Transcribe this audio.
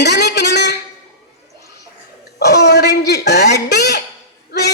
എന്താ നീ തിന്നണേ? ഓറഞ്ച്. അടി.